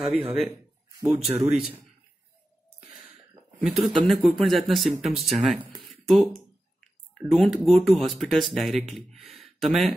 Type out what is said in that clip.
હવે બહુ જરૂરી છે. મિત્રો, તમને કોઈ પણ જાતના સિમ્ટમ્સ જણાય તો don't go to hospitals directly. તમે